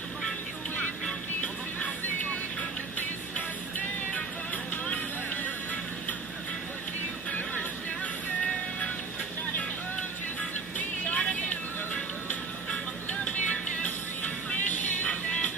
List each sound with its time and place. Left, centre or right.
11.1 s vehicle: left
13.1 s music: left